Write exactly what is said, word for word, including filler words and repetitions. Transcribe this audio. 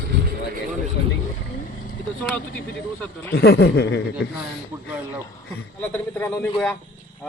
इथं सोळा तुती फिती ऊसात का? चला तर मित्रांनो, निघूया.